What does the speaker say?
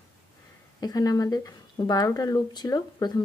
এখানে আমাদের 12টা লুপ ছিল প্রথম।